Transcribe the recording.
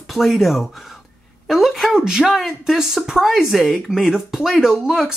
Play-Doh. And look how giant this surprise egg made of Play-Doh looks.